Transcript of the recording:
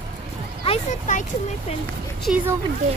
I said bye to my friend. She's over there.